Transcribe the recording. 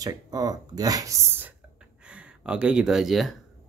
Check out guys. Oke, gitu aja.